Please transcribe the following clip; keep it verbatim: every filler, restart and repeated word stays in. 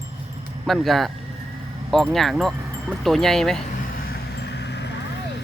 มันก็ออกยากเนาะมันตัวใหญ่ไหม